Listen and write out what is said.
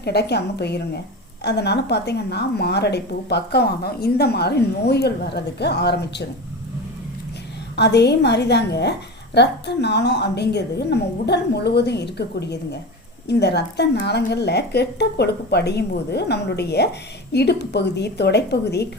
கிடைக்காம போயிருங்க. அதனால் பார்த்திங்கன்னா மாரடைப்பு, பக்கவாதம் இந்த மாதிரி நோய்கள் வர்றதுக்கு ஆரம்பிச்சிடும். அதே மாதிரி தாங்க ரத்த நாளம் அப்படிங்கிறது நம்ம உடல் முழுவதும் இருக்கக்கூடியதுங்க. இந்த ரத்த நாளங்களில் கெட்ட கொழுப்பு படியும் போது நம்மளுடைய இடுப்பு பகுதி, தொடைப்பகுதி,